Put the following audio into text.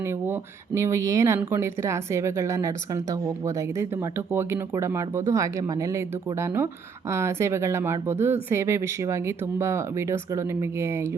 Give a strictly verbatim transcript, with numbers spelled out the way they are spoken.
ನೀವು ನೀವು ಏನು ಅಂದ್ಕೊಂಡಿರ್ತೀರ ಆ ಸೇವೆಗಳನ್ನ ನಡೆಸ್ಕೊಳ್ತಾ ಹೋಗ್ಬೋದಾಗಿದೆ. ಇದು ಮಠಕ್ಕೆ ಹೋಗಿನೂ ಕೂಡ ಮಾಡ್ಬೋದು, ಹಾಗೆ ಮನೆಯಲ್ಲೇ ಇದ್ದು ಕೂಡ ಸೇವೆಗಳನ್ನ ಮಾಡ್ಬೋದು. ಸೇವೆ ವಿಷಯವಾಗಿ ತುಂಬ ವೀಡಿಯೋಸ್ಗಳು ನಿಮಗೆ.